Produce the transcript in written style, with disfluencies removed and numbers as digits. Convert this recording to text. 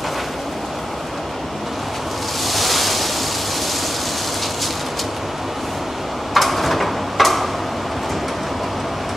(no speech)